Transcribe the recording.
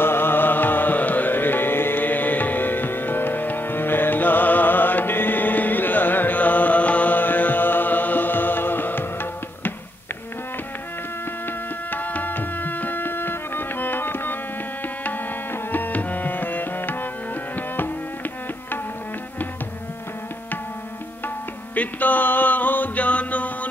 میں لاڈی لڈایا۔ پتا ہوں جانو۔